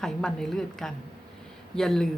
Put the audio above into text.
ขมันในเลือดกัน อย่าลืม